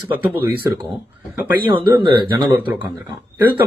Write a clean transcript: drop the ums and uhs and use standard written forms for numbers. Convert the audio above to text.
19 வயசு இருக்கும். பையன் வந்து அந்த ஜன்னல் ஓரத்தில் உட்காந்துருக்கான். எழுத்த.